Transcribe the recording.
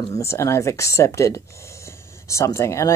And I've accepted something. And